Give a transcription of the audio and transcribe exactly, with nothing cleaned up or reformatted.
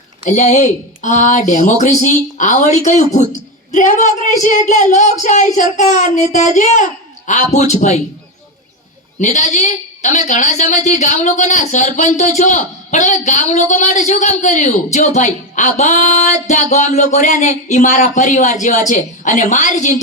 એટલે એ આ ડેમોક્રેસી આ વળી કયું ભૂત? ડેમોક્રેસી એટલે લોકશાહી સરકાર, નેતાજી. આ પૂછ ભાઈ. નેતાજી, તમે ઘણા સમયથી ગામ લોકોના સરપંચ તો છો, પણ હવે ગામ લોકો માટે શું કામ કર્યું? જો ભાઈ, આ બધા ગામ લોકો રહ્યા ને એ મારા પરિવાર જેવા છે અને મારી ચિંતા.